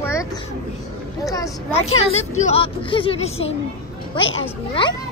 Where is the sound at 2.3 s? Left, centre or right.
Left.